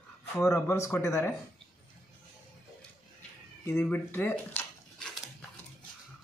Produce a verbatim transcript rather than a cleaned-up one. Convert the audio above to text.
Four rubbers ಕೊಟ್ಟಿದ್ದಾರೆ. ಇದು ಬಿಟ್ಟರೆ.